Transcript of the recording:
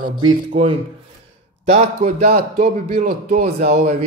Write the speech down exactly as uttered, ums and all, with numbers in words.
Bitcoin. Tako da, to bi bilo to za ovaj.